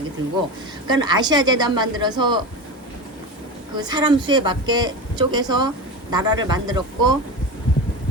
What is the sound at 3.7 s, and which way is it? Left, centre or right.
Speech, centre.